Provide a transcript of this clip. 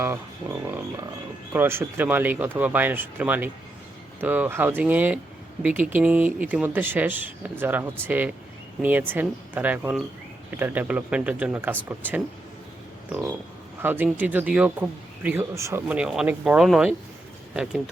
ক্রয় সূত্রে মালিক অথবা বায়না সূত্রে মালিক। তো হাউজিংয়ে বিক্রি কিনি ইতিমধ্যে শেষ, যারা হচ্ছে নিয়েছেন তারা এখন এটা ডেভেলপমেন্টের জন্য কাজ করছেন। তো হাউজিংটি যদিও খুব মানে অনেক বড় নয়, কিন্তু।